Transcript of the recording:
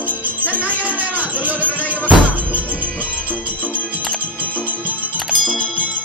ಚೆನ್ನಾಗಿ ದುರ್ಯೋಧನ.